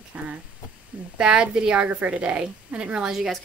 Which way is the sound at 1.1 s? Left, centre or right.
Right.